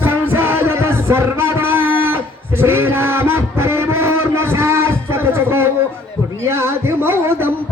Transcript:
సంసాయత సర్వదా శ్రీరామ పరిపూర్ణ శాశ్వత సుఖో పుణ్యాధిమోదం.